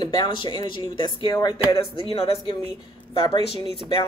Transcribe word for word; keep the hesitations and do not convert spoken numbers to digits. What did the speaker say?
To balance your energy with that scale right there. That's, you know, that's giving me vibration. You need to balance.